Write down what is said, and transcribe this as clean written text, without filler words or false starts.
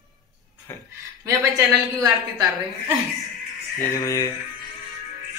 मैं अपने चैनल की आरती उतार रही हूँ। ये देखो ये।